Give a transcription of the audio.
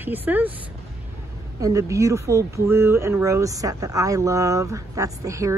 Pieces. And the beautiful blue and rose set that I love. That's the hair.